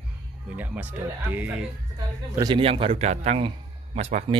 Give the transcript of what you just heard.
Punya Mas Dodi. Terus ini yang baru datang Mas Fahmi.